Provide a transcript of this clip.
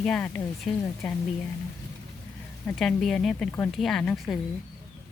ญาตเอ่ยชื่ออาจารย์เบียร์นะ อาจารย์เบียร์เนี่ยเป็นคนที่อ่านหนังสือ